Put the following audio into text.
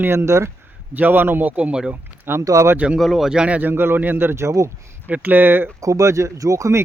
અંદર જવાનો મોકો મળ્યો. આમ તો આવા જંગલો, અજાણ્યા જંગલોની અંદર જવું એટલે ખૂબ જ જોખમી.